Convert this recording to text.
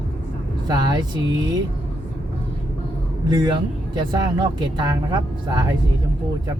สายสี เหลืองจะสร้างนอกเขตทางนะครับ สายสีชมพูจะ